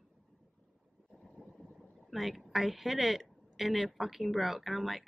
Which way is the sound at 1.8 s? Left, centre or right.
Centre.